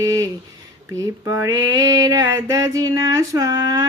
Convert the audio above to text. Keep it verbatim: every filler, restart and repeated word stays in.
પીપળે રાધાજીના સ્વામી.